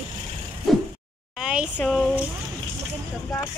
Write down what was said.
Guys, so.